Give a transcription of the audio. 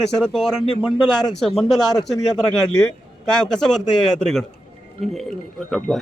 शरद पवारांनी मंडल आरक्षण यात्रा काढली आहे. काय कसं बघता या यात्रेकडे?